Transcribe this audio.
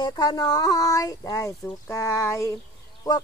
ข้าน้อยได้สุขกาย พวก